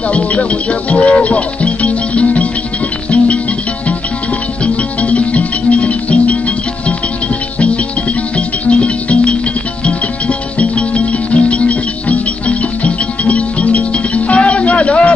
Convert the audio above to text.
Ube muje bugo.